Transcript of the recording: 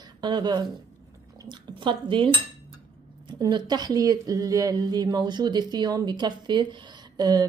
أنا بفضل إنه التحلية اللي موجودة فيهم بكفي.